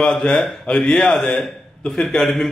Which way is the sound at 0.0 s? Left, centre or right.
Centre.